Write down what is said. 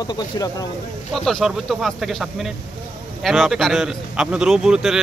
কতক্ষণ ছিল আপনার মধ্যে? কত সর্বোচ্চ 5 থেকে 7 মিনিট এর মধ্যে কারেন্ট। আপনাদের অবরোধের।